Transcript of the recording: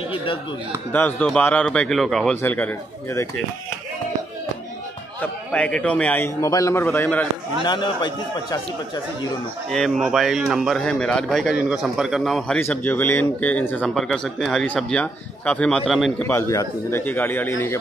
की 10 2। 10 2 12 रुपये किलो का होलसेल का रेट। ये देखिए सब पैकेटों में आई। मोबाइल नंबर बताइए मेरा। 9935858509। ये मोबाइल नंबर है मेराज भाई का, जिनको संपर्क करना हो हरी सब्जियों के लिए इनसे संपर्क कर सकते हैं। हरी सब्जियां काफ़ी मात्रा में इनके पास भी आती हैं। देखिए गाड़ी वाड़ी इन्हीं के।